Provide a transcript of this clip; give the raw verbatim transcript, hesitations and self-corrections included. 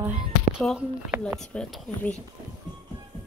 Tourne, puis là, tu vas trouver.